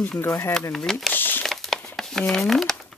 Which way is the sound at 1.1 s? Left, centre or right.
Left.